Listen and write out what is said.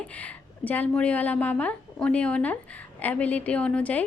ঝালমুড়িওয়ালা মামা উনি ওনার অ্যাবিলিটি অনুযায়ী।